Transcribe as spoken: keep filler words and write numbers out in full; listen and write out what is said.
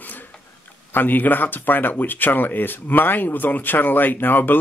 And you're gonna have to find out which channel it is. Mine was on channel eight. Now I believe.